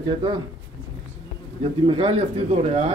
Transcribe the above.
Για τη μεγάλη αυτή δωρεά.